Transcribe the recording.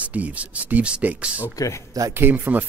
Steve's. Steve Steaks. Okay. That came from a